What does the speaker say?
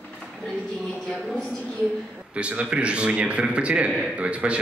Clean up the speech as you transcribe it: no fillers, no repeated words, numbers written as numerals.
Проведения диагностики. То есть это прежде всего. Вы некоторых потеряли. Давайте по-честному.